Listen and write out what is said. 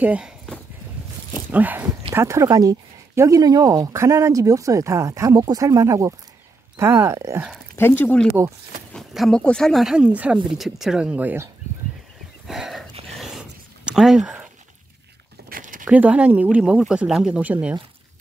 이렇게 다 털어가니 여기는요 가난한 집이 없어요. 다 먹고 살만하고 다 벤주 굴리고 다 먹고 살만한 사람들이 저런 거예요. 아유, 그래도 하나님이 우리 먹을 것을 남겨놓으셨네요.